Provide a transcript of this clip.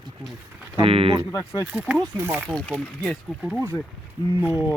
Кукуруз. Там, можна так сказати, кукуруз нема толком, є кукурузи, но.